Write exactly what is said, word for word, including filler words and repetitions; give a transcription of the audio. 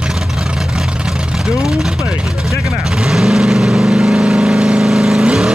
Doom Buggy. Check him out.